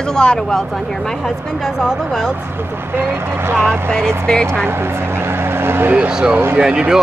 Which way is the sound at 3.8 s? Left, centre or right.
Centre.